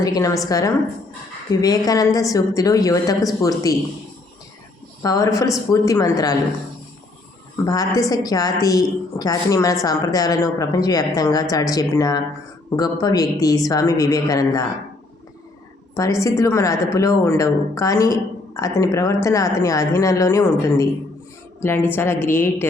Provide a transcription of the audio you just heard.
అందరికీ నమస్కారం. వివేకానంద సూక్తులు యువతకు స్ఫూర్తి, పవర్ఫుల్ స్ఫూర్తి మంత్రాలు. భారతదేశ ఖ్యాతిని, మన సాంప్రదాయాలను ప్రపంచవ్యాప్తంగా చాటి చెప్పిన గొప్ప వ్యక్తి స్వామి వివేకానంద. పరిస్థితులు మన అదుపులో ఉండవు, కానీ అతని ప్రవర్తన అతని అధీనంలోనే ఉంటుంది. ఇలాంటి చాలా గ్రేట్.